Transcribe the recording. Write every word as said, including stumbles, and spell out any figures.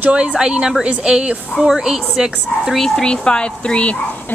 Joy's I D number is A four eight six three three five three. And